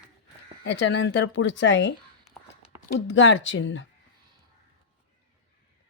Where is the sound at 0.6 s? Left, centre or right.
Left.